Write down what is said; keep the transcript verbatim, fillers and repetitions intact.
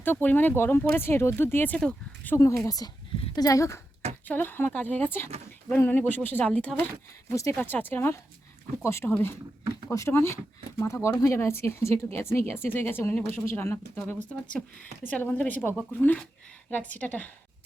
তো পরিমাণে গরম পড়েছে, রোদ্দুর দিয়েছে, তো শুকনো হয়ে গেছে। তো যাই হোক, চলো আমার কাজ হয়ে গেছে। এবার উনুনে বসে বসে জাল দিতে হবে। বুঝতেই পারছো আজকে আমার খুব কষ্ট হবে। কষ্ট মানে মাথা গরম হয়ে যাবে আজকে, যেহেতু গ্যাস নেই, গ্যাস শেষ হয়ে গেছে, উনুনে বসে বসে রান্না করতে হবে, বুঝতে পারছো? তো চলো বন্ধুরা, বেশি বক বক করবো না, রাখছি, টাটা।